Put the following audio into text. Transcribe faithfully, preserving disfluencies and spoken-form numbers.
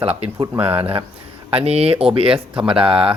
ลับ Input มานะครับ อันนี้ OBS ธรรมดา